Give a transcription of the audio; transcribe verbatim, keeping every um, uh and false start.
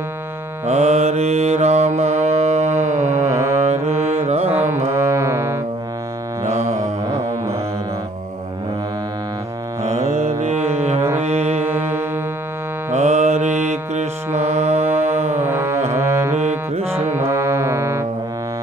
Hare Rama, Hare Rama, Rama Rama, Hare Hare. Hare Krishna, Hare Krishna.